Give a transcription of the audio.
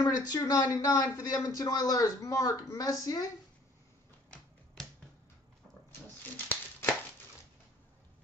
Number to 299 for the Edmonton Oilers, Mark Messier. Mark Messier.